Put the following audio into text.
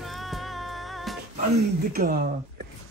Mann, Dicker.